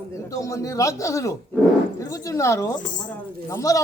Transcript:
ఎంతో మంది రాక్షసులు తిరుగుతున్నారు. నమ్మరా.